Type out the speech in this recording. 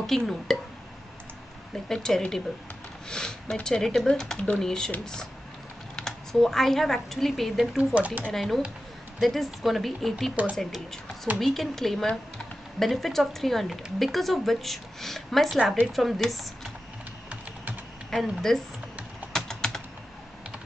Working note, like my charitable donations. So I have actually paid them 240 and I know that is going to be 80 percentage. So we can claim a benefits of 300, because of which my slab rate from this and this.